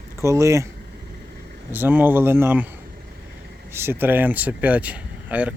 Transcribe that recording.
Коли замовили нам Citroen C5.